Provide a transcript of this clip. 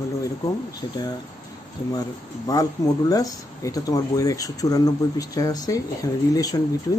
হলো এরকম, সেটা তোমার বাল্ক মডুলাস, এটা তোমার বইয়ের 194 পৃষ্ঠায় আছে। এখানে রিলেশন বিটুইন।